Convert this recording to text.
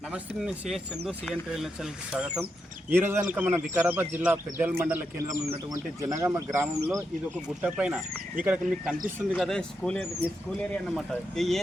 నమస్తే, నేను CS Chandu, CN trailer ఛానల్కి స్వాగతం. ఈ రోజు కనుక మన వికారాబాద్ జిల్లా పెద్దల మండల కేంద్రంలో ఉన్నటువంటి జనగామ గ్రామంలో ఇది ఒక గుట్ట పైన ఇక్కడ మీకు కనిపిస్తుంది కదా ఈ స్కూల్ ఏరియా అన్నమాట. ఈ